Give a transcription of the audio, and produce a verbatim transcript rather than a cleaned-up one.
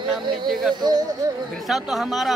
नाम लीजिएगा तो बिरसा तो हमारा।